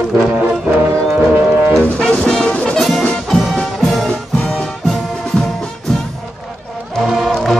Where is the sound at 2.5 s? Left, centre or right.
Left.